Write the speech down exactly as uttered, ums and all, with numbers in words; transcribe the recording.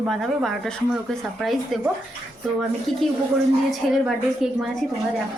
বানাবে, বারোটার সময় ওকে সারপ্রাইজ দেবো। তো আমি কী কী উপকরণ দিয়ে ছেলের বার্থডে কেক বানাচ্ছি তোমরা দেখো।